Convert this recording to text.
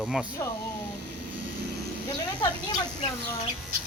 Olmaz. Ya. Ya Mehmet abi, niye makinen var?